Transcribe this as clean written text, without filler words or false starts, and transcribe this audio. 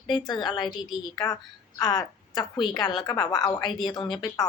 ได้เจออะไรดีๆ ก็ จะคุยกันแล้วก็แบบว่าเอาไอเดียตรงนี้ไปต่อ